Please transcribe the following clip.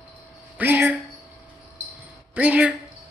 Bring it here. Bring it here.